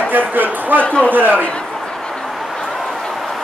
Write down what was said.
Quelques 3 tours de l'arrivée.